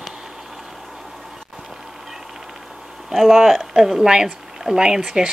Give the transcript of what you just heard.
A lot of lionfish.